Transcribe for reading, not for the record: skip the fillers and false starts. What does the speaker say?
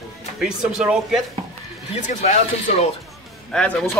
Bis zum Salat geht. Und jetzt geht's weiter zum Salat. Also, was